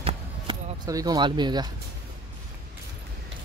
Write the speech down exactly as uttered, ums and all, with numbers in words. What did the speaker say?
तो आप सभी को मालूम ही होगा।